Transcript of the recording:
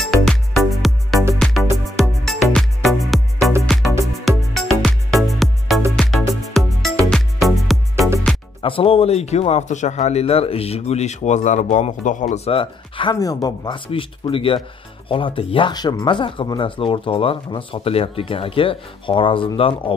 Assalomu alaykum avtoshaharliklar, Jiguli ishqibozlari bormi? Xudo xolasa, hamyonbop Moskvich puliga holati yaxshi, maza qilib minasizlar o'rtoqlar. Mana sotilyapti ekan aka. Xorazmdan.